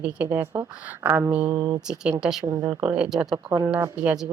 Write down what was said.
এদিকে দেখো আমি চিকেনটা সুন্দর করে যতক্ষণ না পেঁয়াজগুলো।